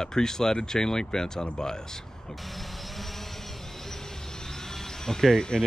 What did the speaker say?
Pre-slatted chain link fence on a bias. Okay, and